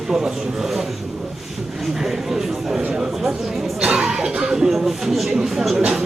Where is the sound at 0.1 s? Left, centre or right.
Centre.